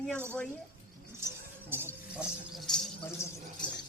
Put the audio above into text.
நீ அங்க போய்.